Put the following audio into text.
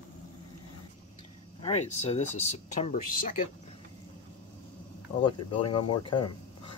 Alright, so this is September 2nd. Oh look, they're building on more comb.